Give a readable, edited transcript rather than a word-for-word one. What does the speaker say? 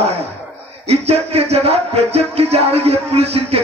है। इज्जत के जगह बेइज्जत की जा रही है पुलिस इनके।